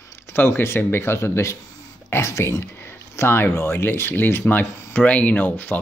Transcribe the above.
Focusing because of this effing thyroid. It leaves my brain all foggy.